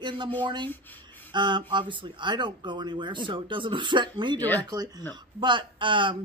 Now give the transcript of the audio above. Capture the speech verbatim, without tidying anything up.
In the morning. Um, obviously, I don't go anywhere, so it doesn't affect me directly. Yeah, no. But um,